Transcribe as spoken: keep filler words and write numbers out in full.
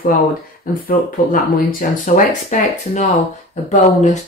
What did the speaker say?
forward and put that money into your hand. So expect to know a bonus.